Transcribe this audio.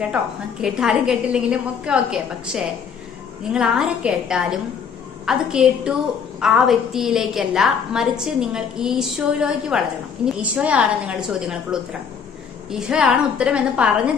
കേട്ടോ. കേട്ടാലും കേട്ടില്ലെങ്കിലും ഒക്കെ ഓക്കെ. പക്ഷേ നിങ്ങൾ ആരെ കേട്ടാലും അത് കേട്ടു ആ വ്യക്തിയിലേക്കല്ല, മറിച്ച് നിങ്ങൾ ഈശോയിലേക്ക് വളരണം. ഇനി ഈശോയാണ് നിങ്ങളുടെ ചോദ്യങ്ങൾക്കുള്ള ഉത്തരം. ഈശോയാണ് ഉത്തരം എന്ന് പറഞ്ഞു.